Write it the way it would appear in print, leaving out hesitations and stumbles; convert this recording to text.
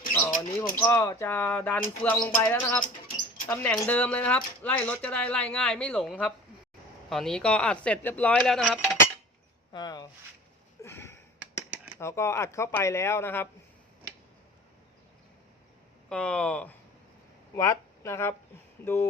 ตอนนี้ผมก็จะดันเฟืองลงไปแล้วนะครับ ตำแหน่งเดิมเลยนะครับ ไล่รถจะได้ไล่ง่ายไม่หลงครับ ตอนนี้ก็อัดเสร็จเรียบร้อยแล้วนะครับ อ้าว เราก็อัดเข้าไปแล้วนะครับ ก็ วัดนะครับ ดู